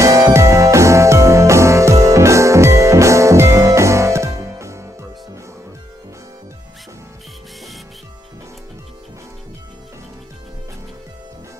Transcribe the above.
Roasting.